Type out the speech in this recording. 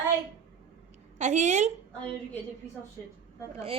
Ahil? I educated piece of shit.